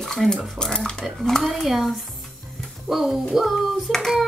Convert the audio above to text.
Quinn before, but nobody else. Whoa, whoa, Super.